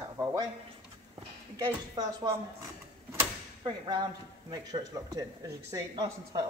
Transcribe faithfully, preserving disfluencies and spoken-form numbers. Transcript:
Out of our way. Engage the first one, bring it round, and make sure it's locked in. As you can see, nice and tight.